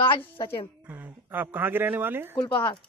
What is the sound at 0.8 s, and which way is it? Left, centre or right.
Speech, right.